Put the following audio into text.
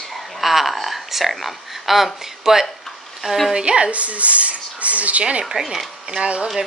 Sorry, Mom. Yeah, this is Janet pregnant, and I love every.